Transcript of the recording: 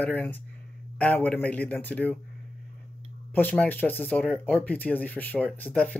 Veterans and what it may lead them to do. Post-traumatic stress disorder, or PTSD for short, is a